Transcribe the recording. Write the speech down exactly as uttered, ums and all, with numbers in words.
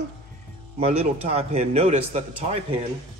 My little tie pin, notice that the tie pin